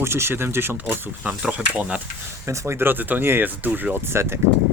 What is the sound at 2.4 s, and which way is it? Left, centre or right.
Speech, right.